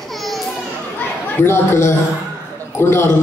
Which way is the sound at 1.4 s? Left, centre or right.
Left.